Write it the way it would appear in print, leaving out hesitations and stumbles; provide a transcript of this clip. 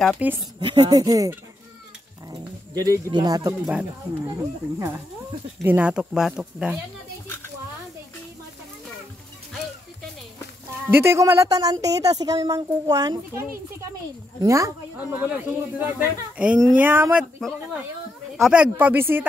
Kapis. Ay, binatok-batok. Binatok-batok da. Ditoy ko malatan, ante, ta sikami mangkukuan. Nya? Nya met. Apay, agpabisita.